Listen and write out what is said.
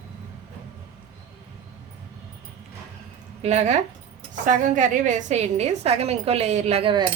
ఇలాగా సగం కర్రీ వేసేయండి, సగం ఇంకో లేయర్ లాగా.